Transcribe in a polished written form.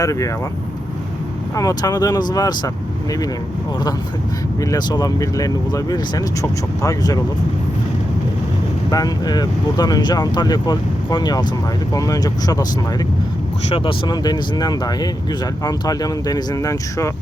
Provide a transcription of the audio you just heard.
Bir alan. Ama tanıdığınız varsa, ne bileyim, oradan villası olan birilerini bulabilirseniz çok çok daha güzel olur. Ben buradan önce Antalya Konyaaltı'ndaydık. Ondan önce Kuşadası'ndaydık. Kuşadası'nın denizinden dahi güzel. Antalya'nın denizinden şu